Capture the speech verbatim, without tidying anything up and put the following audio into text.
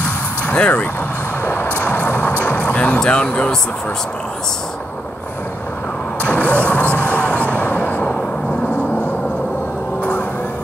There we go. And down goes the first boss.